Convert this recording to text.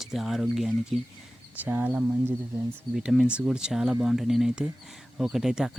ఆరోగ్యానికి చాలా మంచిది ఫ్రెండ్స్. విటమిన్స్ కూడా చాలా బాగుంటాయి. నేనైతే ఒకటైతే అక్కడ.